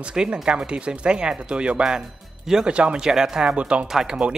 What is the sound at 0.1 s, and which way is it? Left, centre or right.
Speech, centre.